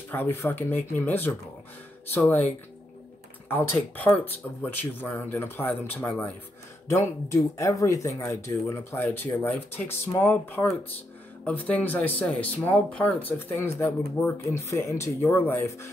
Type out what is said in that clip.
Probably fucking make me miserable. So, like, I'll take parts of what you've learned and apply them to my life. Don't do everything I do and apply it to your life. Take small parts of things I say, small parts of things that would work and fit into your life.